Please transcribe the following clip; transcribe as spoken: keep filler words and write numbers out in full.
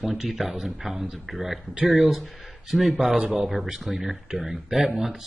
twenty thousand pounds of direct materials to make bottles of all-purpose cleaner during that month.